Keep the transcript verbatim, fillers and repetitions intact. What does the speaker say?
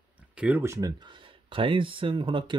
계열 보시면 가인성 혼합계열.